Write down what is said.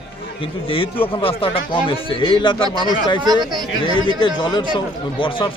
কিন্তু যেহেতু এখন রাস্তাটা কম এসছে, এই এলাকার মানুষ চাইছে যে এইদিকে জলের বর্ষার।